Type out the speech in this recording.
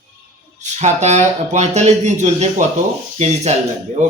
45 দিন চলতে কত কেজি চাল লাগবে?